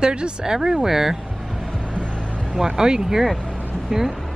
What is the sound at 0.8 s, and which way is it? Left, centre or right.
Speech, centre.